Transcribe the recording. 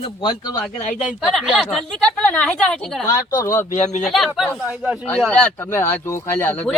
Phone કરું, આગળ આવી જાય ને પકડી પણ અલ્યા રાખો. જલ્દી કર, પેલા નાહી જા એટલી ગળા. ઉભા તો રહો 2 મિનિટ. અલ્યા, પણ અલ્યા, તમે આ જો ખાલી હાલત.